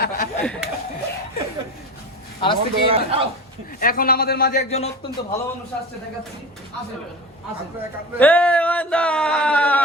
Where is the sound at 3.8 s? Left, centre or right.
Left.